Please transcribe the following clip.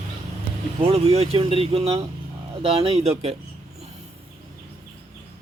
ഇപ്പോൾ ഉപയോഗിച്ചുകൊണ്ടിരിക്കുന്ന അതാണ് ഇതൊക്കെ.